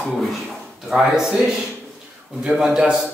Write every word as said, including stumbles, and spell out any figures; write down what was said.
durch dreißig. Und wenn man das